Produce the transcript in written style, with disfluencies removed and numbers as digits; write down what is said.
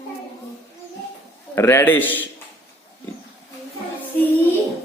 Radish. C.